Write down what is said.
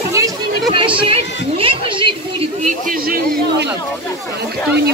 Если не прощать, плохо жить будет и тяжело. А кто не